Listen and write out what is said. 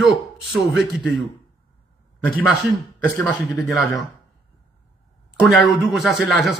Yo sove kite yo. Nan ki machin? Èske machin ki te gen lajan? Kounye a yo di w konsa se lajan.